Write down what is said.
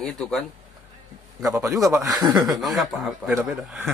Itu kan. Nggak apa-apa juga, Pak. Memang nggak apa-apa. Beda-beda.